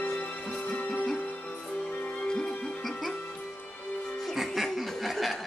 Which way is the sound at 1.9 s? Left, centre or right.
Left.